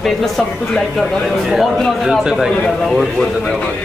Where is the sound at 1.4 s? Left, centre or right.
Centre.